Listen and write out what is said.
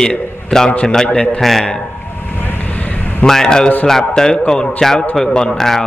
ត្រង់ចំណុចដែលថា ម៉ែឪស្លាប់ទៅ កូនចៅធ្វើបុណ្យឲ្យ។